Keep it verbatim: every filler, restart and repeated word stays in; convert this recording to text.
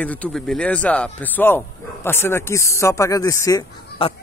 YouTube, beleza? Pessoal, passando aqui só para agradecer a